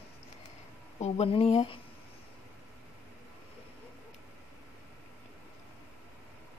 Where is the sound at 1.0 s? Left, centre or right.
Centre.